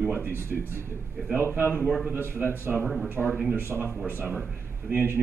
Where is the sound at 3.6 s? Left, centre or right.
Right.